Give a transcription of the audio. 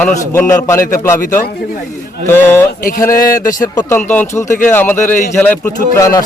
মানুষ বন্যার পানিতে প্লাবিত। তো এখানে দেশের প্রত্যন্ত অঞ্চল থেকে আমাদের এই জেলায় প্রচুর ত্রাণ।